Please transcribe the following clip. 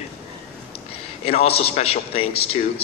And also special thanks to